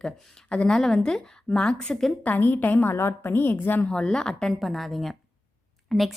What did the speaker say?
அதனால் வந்து மேக்ஸுக்குன்னு தனி டைம் அலாட் பண்ணி எக்ஸாம் ஹாலில் அட்டன் பண்ணாதீங்க. நெக்ஸ்ட்.